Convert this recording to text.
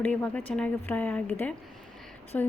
ಇವಾಗ ಚೆನ್ನಾಗಿ ಫ್ರೈ ಆಗಿದೆ. ಸೊ.